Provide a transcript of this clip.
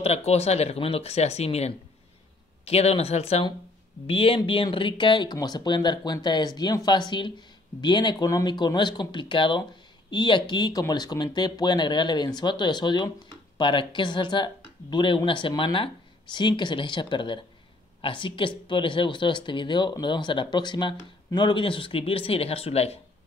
Otra cosa, les recomiendo que sea así, miren. Queda una salsa bien, bien rica y como se pueden dar cuenta es bien fácil, bien económico, no es complicado. Y aquí, como les comenté, pueden agregarle benzoato de sodio para que esa salsa dure una semana sin que se les eche a perder. Así que espero les haya gustado este video. Nos vemos a la próxima. No olviden suscribirse y dejar su like.